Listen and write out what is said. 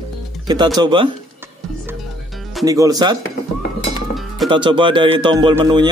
Kita coba. Ini Golsat. Kita coba dari tombol menunya.